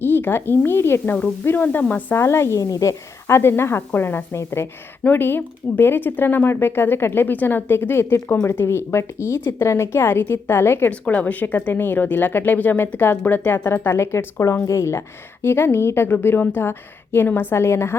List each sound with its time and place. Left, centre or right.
0.0 s a woman's voice: left
2.1 s a woman's voice: left
2.6 s a woman's voice: left
3.2 s a woman's voice: left
11.0 s a woman's voice: left